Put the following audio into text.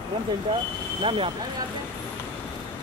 Ma'am centre, ma'am यहाँ पे।